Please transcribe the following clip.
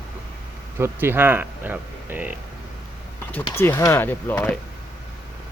ชุดที่ 5 นะครับนี่ ชุดที่ 5 เรียบร้อย